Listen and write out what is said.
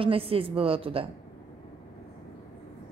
Можно сесть было туда.